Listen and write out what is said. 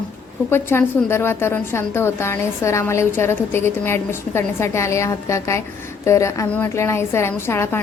खूपच छान सुंदर वातावरण, शांत होतं आणि सर आम्हाला विचारत होते की तुम्ही ॲडमिशन करण्यासाठी आले आहात का काय? तर आम्ही म्हटलं, नाही सर, आम्ही शाळा पाहण्यासाठी.